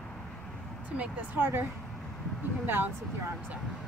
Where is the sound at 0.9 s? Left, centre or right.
Right.